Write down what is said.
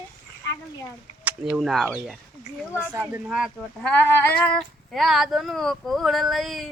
આગળ યાર. એવું ના આવે યાર. જેવું. સાધન હાથ વટાયા યાદોનું કોળ લઈ.